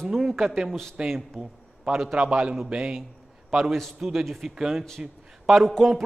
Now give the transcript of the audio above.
Nunca temos tempo para o trabalho no bem, para o estudo edificante, para o